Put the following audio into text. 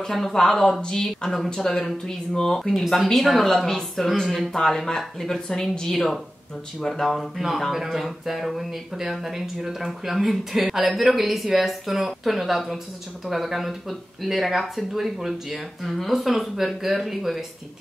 Qualche anno fa ad oggi hanno cominciato ad avere un turismo, quindi il bambino non l'ha visto l'occidentale, ma le persone in giro non ci guardavano più di tanto. Veramente zero, quindi potete andare in giro tranquillamente. Allora, è vero che lì si vestono, tu hai notato, non so se ci hai fatto caso, che hanno tipo le ragazze due tipologie. O sono super girly con i vestiti.